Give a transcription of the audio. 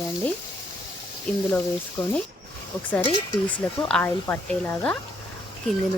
అండి. ఇందులో వేసుకొని ఒకసారి పీసులకు ఆయిల్ పట్టేలాగా కింది.